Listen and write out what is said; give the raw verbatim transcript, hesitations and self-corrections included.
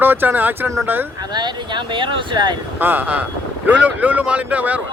വെച്ചാണ് ആക്സിഡന്റ് ഉണ്ടായത്? അതായത് ഞാൻ വേറെ ഹൗസിലായിരുന്നു. ആ ആ ലുലു ലുലു മാളിന്റെ വേറെ.